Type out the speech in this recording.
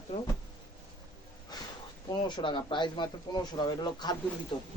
1500 টাকা প্রাইস, মাত্র 1500 টাকা। এটা হলো খাদ্যের ভিতর।